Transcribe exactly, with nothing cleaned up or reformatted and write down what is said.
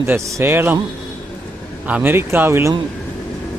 இந்த சேலம் அமெரிக்காவிலும்.